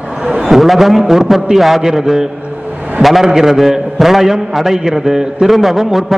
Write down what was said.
உலகம் உற்பத்தி ஆகிறது, வளர்கிறது, பிரளயம் அடைகிறது, திரும்பவும் உற்பத்தி.